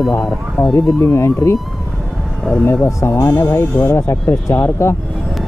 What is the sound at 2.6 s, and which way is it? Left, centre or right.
Speech, left.